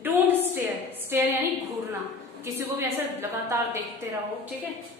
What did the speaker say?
Don't stare, stare यानी घूरना, किसी को भी ऐसे लगातार देखते रहो, ठीक है।